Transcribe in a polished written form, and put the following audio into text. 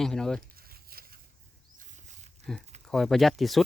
พี่น้องเอ้ย คอยประหยัดที่สุด